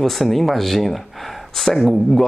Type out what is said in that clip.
Você nem imagina. Você